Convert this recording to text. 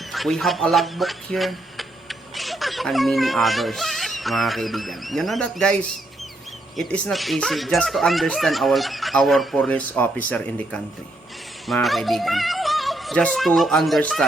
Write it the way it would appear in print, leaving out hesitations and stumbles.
We have a logbook here and many others, mga kaibigan. You know that, guys, it is not easy just to understand our police officer in the country, mga kaibigan. Just to understand.